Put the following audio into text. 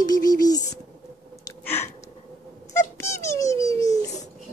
Babies. Baby babies.